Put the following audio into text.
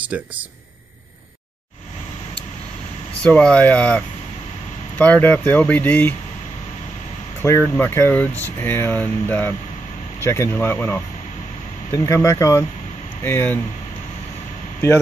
Sticks. So I fired up the OBD, cleared my codes, and check engine light went off. Didn't come back on, and the other